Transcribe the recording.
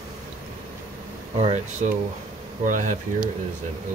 Alright, so what I have here is an